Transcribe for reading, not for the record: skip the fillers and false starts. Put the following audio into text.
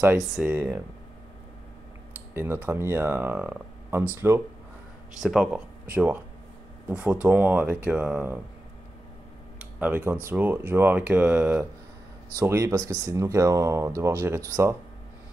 Size et notre ami Onslow. Je sais pas encore. Je vais voir. Ou Photon avec Onslow. Je vais voir avec Sori parce que c'est nous qui allons devoir gérer tout ça.